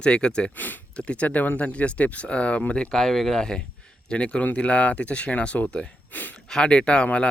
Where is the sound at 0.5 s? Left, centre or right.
Left.